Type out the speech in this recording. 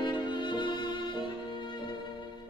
(no speech)